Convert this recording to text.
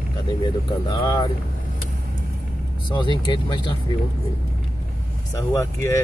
Academia do Canário. Solzinho quente, mas tá frio. Essa rua aqui é